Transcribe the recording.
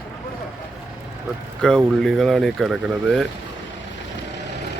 ഒക്കെ ഉള്ളികളാണ് ഈ കിടക്കുന്നത്.